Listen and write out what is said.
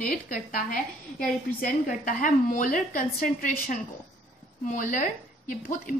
करता है या रिप्रेजेंट करता है मोलर कंसंट्रेशन को। मोलर, ये बहुत।